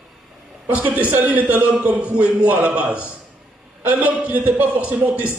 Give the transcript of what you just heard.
Parce que Dessalines est un homme comme vous et moi à la base. Un homme qui n'était pas forcément destiné.